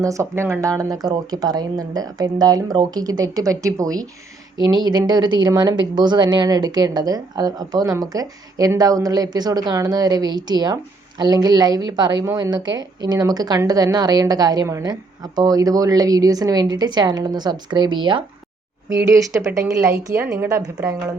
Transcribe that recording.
സ്വപ്നം കണ്ടാണെന്നൊക്കെ റോക്കി പറയുന്നുണ്ട്. അപ്പോൾ എന്തായാലും റോക്കിക്ക് തെറ്റ് പറ്റിപ്പോയി. ഇനി ഇതിന്റെ ഒരു തീരുമാനം ബിഗ് ബോസ് തന്നെയാണ് എടുക്കേണ്ടത്. അപ്പോൾ നമുക്ക് എന്താവും എന്നുള്ള എപ്പിസോഡ് കാണുന്നവരെ വെയിറ്റ് ചെയ്യാം. അല്ലെങ്കിൽ ലൈവിൽ പറയുമോ എന്നൊക്കെ ഇനി നമുക്ക് കണ്ടു തന്നെ അറിയേണ്ട കാര്യമാണ്. അപ്പോൾ ഇതുപോലുള്ള വീഡിയോസിന് വേണ്ടിയിട്ട് ചാനലൊന്ന് സബ്സ്ക്രൈബ് ചെയ്യുക. വീഡിയോ ഇഷ്ടപ്പെട്ടെങ്കിൽ ലൈക്ക് ചെയ്യുക. നിങ്ങളുടെ അഭിപ്രായങ്ങളൊന്ന്.